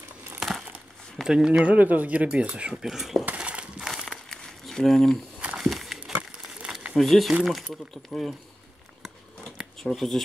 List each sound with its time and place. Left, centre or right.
0.4 s crumpling: centre
1.2 s speech: centre
1.7 s speech: right
2.8 s speech: centre
3.3 s a sound: right
4.3 s a sound: centre
5.6 s walk: centre
6.6 s crumpling: centre
7.0 s speech: centre
9.8 s speech: centre